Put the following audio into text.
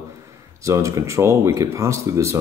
Zones of control. We could pass through the zone.